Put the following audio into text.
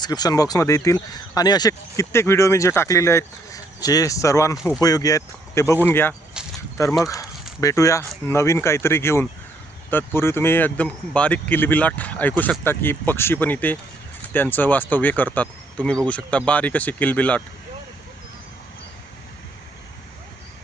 Description बॉक्समध्ये येतील आणि असे कित्येक व्हिडिओ मी जे टाकलेले आहेत, जे सर्वांना उपयोगी आहेत, ते बघून घ्या. तर मग भेटूया नवीन काहीतरी घेऊन. तत्पूर्वी तुम्ही एकदम बारीक किलबिलाट ऐकू शकता की पक्षी पण इथे त्यांचं वास्तव्य करतात. तुम्ही बघू शकता बारीक अशी किलबिलाट.